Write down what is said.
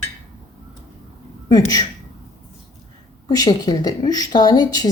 3. Bu şekilde 3 tane çizgi.